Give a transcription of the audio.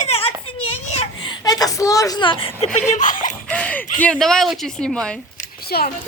Оценение. Это сложно. Ты понимаешь? Кир, давай лучше снимай. Все.